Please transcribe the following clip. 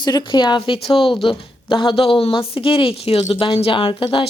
Sürü kıyafeti oldu. Daha da olması gerekiyordu bence arkadaşlar.